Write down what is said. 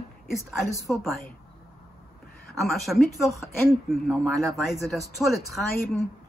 Ist alles vorbei. Am Aschermittwoch enden normalerweise das tolle Treiben.